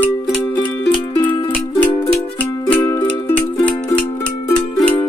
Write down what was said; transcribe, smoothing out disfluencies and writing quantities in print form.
(no speech)